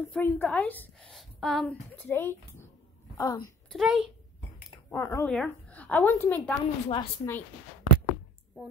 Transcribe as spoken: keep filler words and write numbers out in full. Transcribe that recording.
For you guys, um, today, um, today, or earlier, I went to McDonald's last night. Well,